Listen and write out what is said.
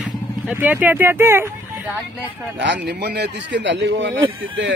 ಅತ್ತೆ ಅತ್ತೆ ಅತ್ತೆ ಅತ್ತೆ. ನಾನ್ ನಿಮ್ಮನ್ನೇ ಹತ್ತಿಸ್ಕೊಂಡು ಅಲ್ಲಿಗೆ ಹೋಗೋಣ ಅಂತಿದ್ದೆ.